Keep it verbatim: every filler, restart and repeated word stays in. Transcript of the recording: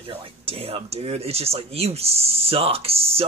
You're like, damn, dude. It's just like, you suck so.